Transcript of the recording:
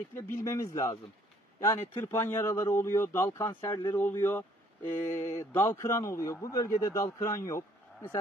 Bilmemiz lazım. Yani tırpan yaraları oluyor, dal kanserleri oluyor, dal kıran oluyor. Bu bölgede dal kıran yok. Mesela